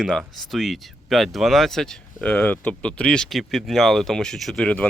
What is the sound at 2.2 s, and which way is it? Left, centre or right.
Speech, left.